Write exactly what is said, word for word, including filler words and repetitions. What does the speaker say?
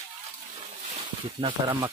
कितना सारा मक्का।